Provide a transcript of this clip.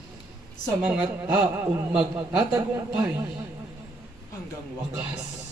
Sa mga taong magtatagumpay hanggang wakas.